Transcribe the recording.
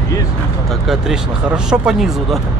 Такая трещина. Хорошо по низу, да?